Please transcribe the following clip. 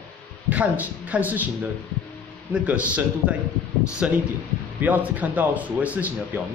看看事情的那个深度再深一点，不要只看到所谓事情的表面。